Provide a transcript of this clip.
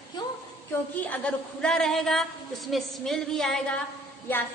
क्यों? क्योंकि अगर खुला रहेगा तो उसमें स्मेल भी आएगा या।